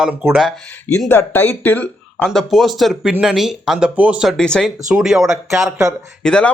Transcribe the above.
கூட இந்த டைட்டில், அந்த போஸ்டர் பின்னணி, அந்த போஸ்டர் டிசைன், சூர்யாவோட கேரக்டர் இதெல்லாம்.